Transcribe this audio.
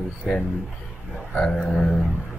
can.